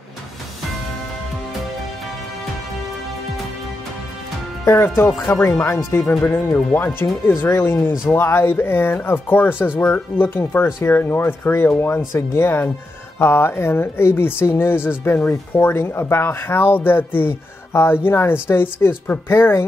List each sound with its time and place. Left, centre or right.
4.6 s speech: left